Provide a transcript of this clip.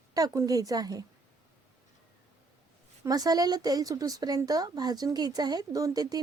टाकून घ्यायचं आहे. मसाल्याला तेल सुटूसपर्यंत भाजून घ्यायचं आहे. 2 ते 3.